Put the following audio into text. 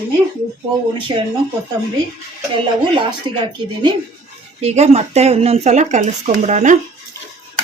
ಉಪ್ಪು, ಹುಣಸೆಹಣ್ಣು, ಕೊತ್ತಂಬರಿ ಎಲ್ಲವೂ ಲಾಸ್ಟಿಗೆ ಹಾಕಿದ್ದೀನಿ. ಈಗ ಮತ್ತೆ ಒಂದೊಂದು ಸಲ ಕಲಿಸ್ಕೊಂಬಿಡೋಣ.